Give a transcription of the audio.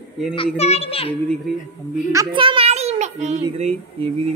ये नहीं दिख रही, ये भी दिख रही है, हम भी दिख रहे हैं, ये भी दिख रही, ये भी।